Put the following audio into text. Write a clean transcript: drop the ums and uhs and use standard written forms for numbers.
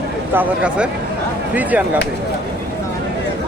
তাদের কাছে ফ্রিজিয়ান গাভী।